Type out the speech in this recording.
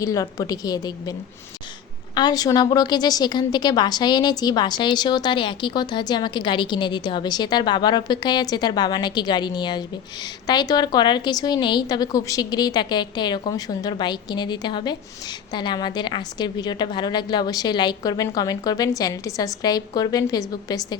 লটপটি খেয়ে দেখবেন। আর সোনাবুড়োকে যে সেখান থেকে বাসায় এনেছি, বাসায় এসেও তার একই কথা যে আমাকে গাড়ি কিনে দিতে হবে। সে তার বাবার অপেক্ষায় আছে, তার বাবা নাকি গাড়ি নিয়ে আসবে। তাই তো আর করার কিছুই নেই, তবে খুব শিগগিরই তাকে একটা এরকম সুন্দর বাইক কিনে দিতে হবে। তাহলে আমাদের আজকের ভিডিওটা ভালো লাগলে অবশ্যই লাইক করবেন, কমেন্ট করবেন, চ্যানেলটি সাবস্ক্রাইব করবেন, ফেসবুক পেজ থেকে।